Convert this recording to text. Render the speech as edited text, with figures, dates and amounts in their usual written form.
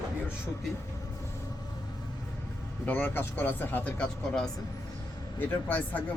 Pure সুতি, dollar কাজ করা আছে, হাতের কাজ করা আছে। এটার প্রাইস থাকবে।